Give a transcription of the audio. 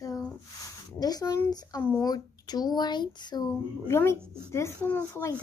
So this one's a more too white, so we'll make this one also like.